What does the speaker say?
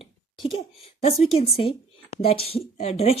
ठीक है, thus we can say that direction.